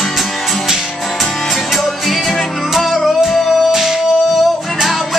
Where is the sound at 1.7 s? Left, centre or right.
Centre.